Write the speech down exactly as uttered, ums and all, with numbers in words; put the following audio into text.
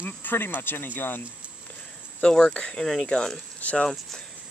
Pretty much any gun. They'll work in any gun. So.